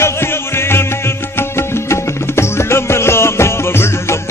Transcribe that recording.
சூரியன். உள்ளமெல்லாம் இன்ப வெள்ளம்.